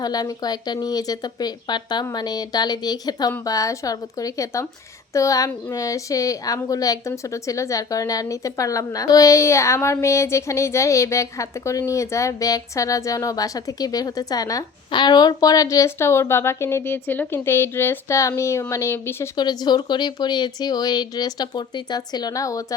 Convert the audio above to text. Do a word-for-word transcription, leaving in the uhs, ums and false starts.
তাহলে আমি কয়েকটা নিয়ে যেতে পারতাম, মানে ডালে দিয়ে খেতাম বা শরবত করে খেতাম। তো আম সেই আমগুলো একদম ছোট ছিল, যার কারণে আর নিতে পারলাম না। তো এই আমার মেয়ে যেখানেই যায় এই ব্যাগ হাতে করে নিয়ে যায়, ব্যাগ ছাড়া যেন বাসা থেকে বের হতে চায় না। আর ওর পরা ড্রেসটা ওর বাবা কিনে দিয়েছিল, কিন্তু এই ড্রেসটা আমি মানে বিশেষ করে জোর করেই পরিয়েছি। ও এই ড্রেসটা পরতেই চাচ্ছিল না, ও।